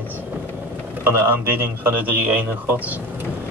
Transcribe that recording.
Van de aanbidding van de drie-ene Gods.